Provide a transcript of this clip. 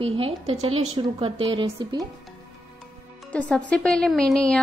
है। तो चलिए शुरू करते हैं रेसिपी। तो सबसे पहले मैंने यहाँ